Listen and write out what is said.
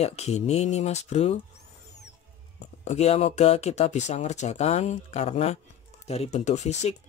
Gini nih Mas Bro. Oke ya, moga kita bisa ngerjakan karena dari bentuk fisik.